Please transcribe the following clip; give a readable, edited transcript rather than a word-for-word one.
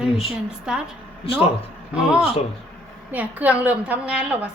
We can start. No. Start. No, Oh. start. เนี่ยเครื่องเริ่มทำงานแล้วว่ะ